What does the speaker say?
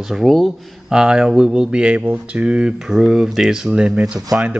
Rule, we will be able to prove these limits, to find the